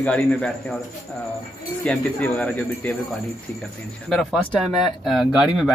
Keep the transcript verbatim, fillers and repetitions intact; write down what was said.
गाड़ी में बैठते हैं और इसकी M P three वगैरह जो भी टेप रिकॉर्डिंग ठीक करते हैं। मेरा फर्स्ट टाइम है गाड़ी में।